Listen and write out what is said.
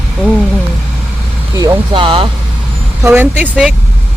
โอ้ กี่องศา 26.